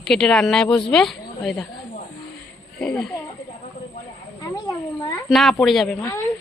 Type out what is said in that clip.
কেটে রান্নায় বসবে। ওই দেখ, না পড়ে যাবে মা।